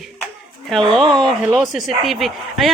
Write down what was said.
Hello, hello CCTV. Ayan.